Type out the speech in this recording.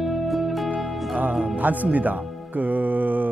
많습니다.